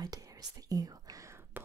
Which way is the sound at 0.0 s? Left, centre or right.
Right.